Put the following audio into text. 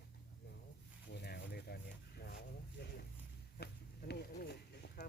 หนาว กูหนาวเลยตอนนี้ หนาวเนอะเย็น อันนี้มันข้าม